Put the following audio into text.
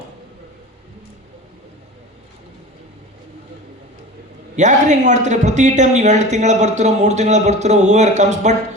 ಯಾಕ್ರಿ ಹಿಂಗೆ ಮಾಡ್ತೀರಿ? ಪ್ರತಿ ಟೈಮ್ ನೀವು 2 ತಿಂಗಳ ಬರ್ತಿರೋ, 3 ತಿಂಗಳ ಬರ್ತಿರೋ, whoever comes, but.